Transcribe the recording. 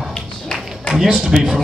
It used to be from